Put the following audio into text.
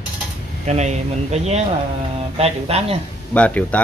Cái này mình có giá là 3,8 triệu nha. 3,8 triệu.